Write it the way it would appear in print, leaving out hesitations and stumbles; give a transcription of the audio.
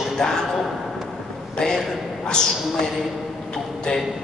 Giordano per assumere tutte.